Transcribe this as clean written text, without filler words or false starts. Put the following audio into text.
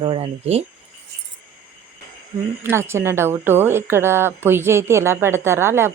నాకు చిన్న డౌటు, ఇక్కడ పొయ్యి అయితే ఎలా పెడతారా?